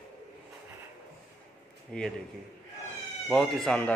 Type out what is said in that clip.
ये देखिए बहुत ही शानदार।